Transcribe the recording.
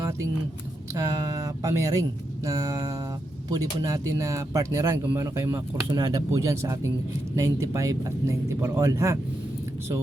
Ating pamering na pwede po natin na partneran kung meron kayong mga kursunada po dyan sa ating 95 at 94 all ha. So